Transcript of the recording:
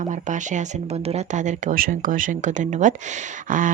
আমার পাশে আছেন বন্ধুরা, তাদেরকে অসংখ্য অসংখ্য ধন্যবাদ। আর।